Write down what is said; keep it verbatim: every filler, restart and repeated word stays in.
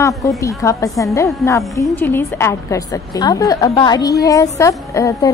आपको तीखा पसंद है उतना आप green chillies add कर सकते हैं। अब बारी है सब तरह।